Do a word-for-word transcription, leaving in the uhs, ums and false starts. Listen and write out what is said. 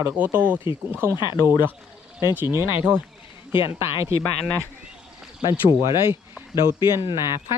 Được ô tô thì cũng không hạ đồ được, nên chỉ như thế này thôi. Hiện tại thì bạn bạn chủ ở đây đầu tiên là phát.